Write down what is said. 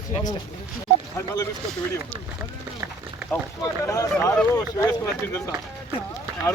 అది మళ్ళీ తీసుకోవచ్చు వీడియో. సారు షూ వేసుకుని వచ్చింది తెలుసా?